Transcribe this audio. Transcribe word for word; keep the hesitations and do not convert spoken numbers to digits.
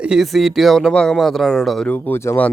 ഈ സീറ്റ് കവറിന്റെ ഭാഗം മാത്രമാണ് കേട്ടോ ഒരു പൂച്ച മാന്തി.